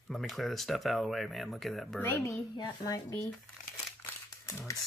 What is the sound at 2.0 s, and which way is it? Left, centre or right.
Speech, left.